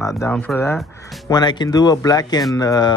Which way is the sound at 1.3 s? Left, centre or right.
Centre.